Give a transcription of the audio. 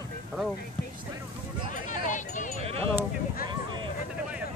Hello. Hello.